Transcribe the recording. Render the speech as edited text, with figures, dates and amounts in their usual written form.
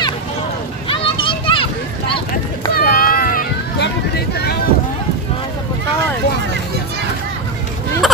Please like and subscribe. Gwapo ba dito na? Sa putol.